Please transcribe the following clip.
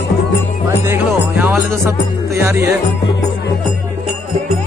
भाई देख लो यहाँ वाले तो सब तैयारी है।